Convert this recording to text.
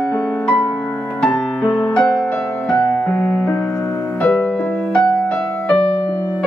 (no speech)